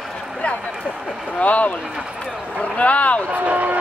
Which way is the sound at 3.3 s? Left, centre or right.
Right.